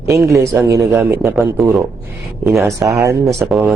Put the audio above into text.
Ingles ang ginagamit na panturo. Inaasahan na sa.